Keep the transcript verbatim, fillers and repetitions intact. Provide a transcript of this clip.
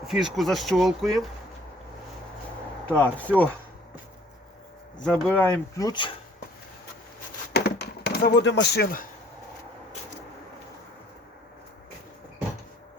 Фішку защолкуємо. Так, все. Забираємо ключ. Заводимо машину.